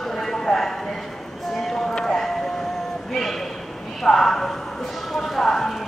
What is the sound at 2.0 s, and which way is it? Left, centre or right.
Vehicle, centre.